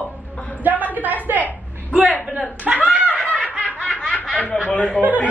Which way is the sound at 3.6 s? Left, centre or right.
Left.